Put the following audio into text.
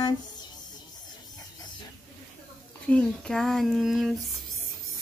Fin cani.